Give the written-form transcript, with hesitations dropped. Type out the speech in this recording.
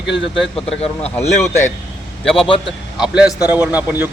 केले जात आहेत, पत्रकारांना हल्ले होत आहेत, याबाबत आपल्या स्तरावरून आपण योग्य.